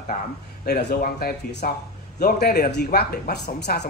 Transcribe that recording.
8. Đây là dâu anten phía sau. Dâu anten để làm gì các bác? Để bắt sóng xa sóng.